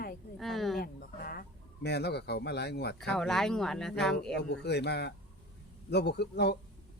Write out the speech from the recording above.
เคยฝันแม่นบ่คะ แม่นเราก็เข้ามาหลายงวดครับ เข้าหลายงวดแล้วทางเอ็ม เราบ่เคยมา เราบ่เคยเรา